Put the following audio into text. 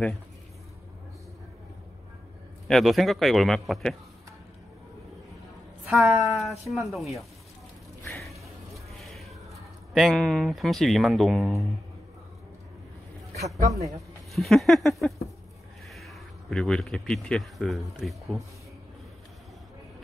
네. 야, 너 생각가 이거 얼마일 것 같아? 40만 동이요. 땡, 32만 동. 가깝네요. 그리고 이렇게 BTS도 있고.